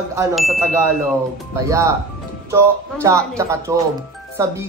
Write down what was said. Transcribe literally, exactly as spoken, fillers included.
Ano, sa Tagalog, taya. Cho, cha, tsaka chob. Sa